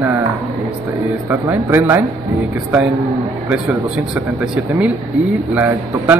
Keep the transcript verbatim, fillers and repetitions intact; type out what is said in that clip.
Este, Statline, Trendline, eh, que está en precio de doscientos setenta y siete mil y la total.